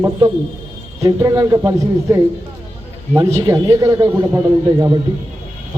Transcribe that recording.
మొత్తం చరిత్ర కనుక పరిశీలిస్తే మనిషికి అనేక రకాల గుణపాఠాలు ఉంటాయి కాబట్టి.